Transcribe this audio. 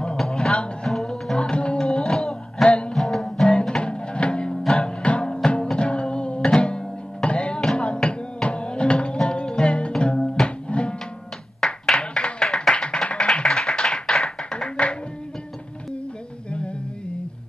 ارحم خضوع المدلل، ارحم خضوع المدلل.